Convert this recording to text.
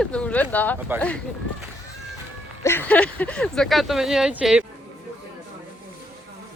Ну вже да. А так. Закатування очей.